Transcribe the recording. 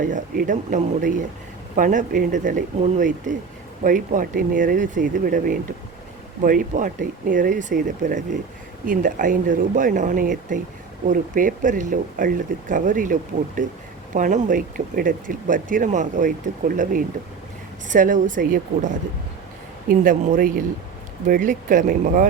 இடம் நம்முடைய பண வேண்டுதலை முன்வைத்து வழிபாட்டை நிறைவு செய்து விட வேண்டும். வழிபாட்டை நிறைவு செய்த பிறகு இந்த 5 ரூபாய் நாணயத்தை ஒரு பேப்பரிலோ அல்லது கவரிலோ போட்டு பணம் வைக்கும் இடத்தில் பத்திரமாக வைத்து கொள்ள வேண்டும். செலவு செய்யக்கூடாது. இந்த முறையில் வெள்ளிக்கிழமை மகா.